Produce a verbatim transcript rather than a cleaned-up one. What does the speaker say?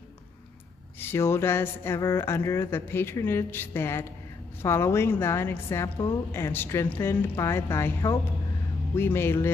Shield us ever under the patronage that, following thine example and strengthened by thy help, we may live.